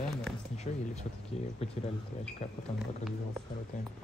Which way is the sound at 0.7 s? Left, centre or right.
Left.